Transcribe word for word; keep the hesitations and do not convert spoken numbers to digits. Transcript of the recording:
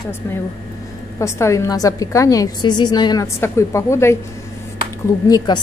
Сейчас мы его поставим на запекание. В связи, наверное, с такой погодой клубника.